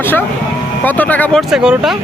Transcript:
দর্শক, কত টাকা পড়ছে গরুটা?